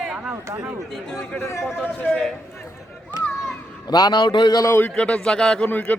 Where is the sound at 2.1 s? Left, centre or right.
Centre.